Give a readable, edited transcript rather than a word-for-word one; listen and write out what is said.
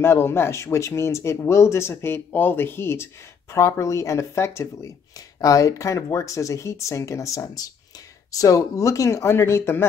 Metal mesh, which means it will dissipate all the heat properly and effectively. It kind of works as a heat sink in a sense. So looking underneath the